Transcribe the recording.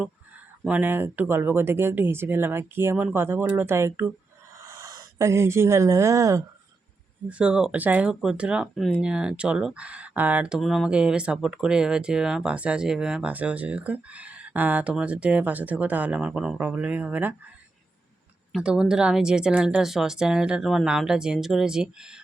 মানে একটু গল্প করতে গিয়ে একটু হেসে ফেললাম। আর কী এমন কথা বললো তাই একটু হেসে ফেললাম। হ্যাঁ। তো যাই হোক বন্ধুরা, চলো, আর তোমরা আমাকে এভাবে সাপোর্ট করে এভাবে যেভাবে আমার পাশে আছো, এভাবে আমার পাশে বসে থেকো। তোমরা যদি পাশে থাকো তাহলে আমার কোনো প্রবলেমই হবে না। তো বন্ধুরা, আমি যে চ্যানেলটা, শর্টস চ্যানেলটা তোমার নামটা চেঞ্জ করেছি।